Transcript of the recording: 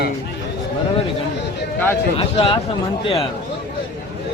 बरोबर आहे का नाही? असं असं म्हणते.